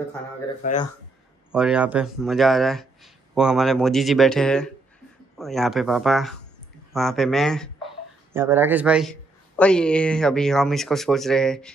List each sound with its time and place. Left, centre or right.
0.6 s speech: left
1.5 s a man's voice: centre
8.3 s a man's voice: centre